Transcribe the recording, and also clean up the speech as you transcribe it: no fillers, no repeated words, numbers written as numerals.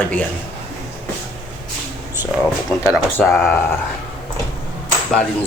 Kaibigan. So, pupunta na ako sa Balin.